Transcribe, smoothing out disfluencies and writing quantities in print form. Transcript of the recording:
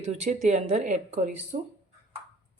છે તે અંદર એડ કરીશું.